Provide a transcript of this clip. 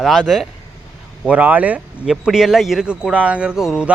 அதாவது ஒரு ஆள் எப்படியெல்லாம் இருக்கக்கூடாதுங்கிறதுக்கு ஒரு.